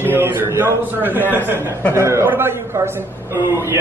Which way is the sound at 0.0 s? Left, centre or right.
Right.